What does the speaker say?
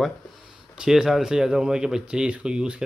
है। 6 साल से ज़्यादा उम्र के बच्चे ही इसको यूज़ करें।